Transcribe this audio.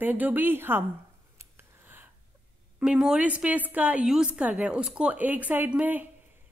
हैं। जो भी हम मेमोरी स्पेस का यूज कर रहे हैं उसको एक साइड में।